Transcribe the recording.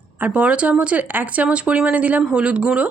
আর বড় চামচের 1 চামচ পরিমাণে দিলাম হলুদ গুঁড়ো।